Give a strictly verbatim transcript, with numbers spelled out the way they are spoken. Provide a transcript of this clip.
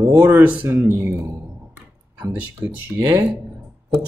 Wa를 쓴 이유, 반드시 그 뒤에.